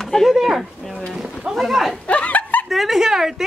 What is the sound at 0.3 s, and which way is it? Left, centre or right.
Speech, centre.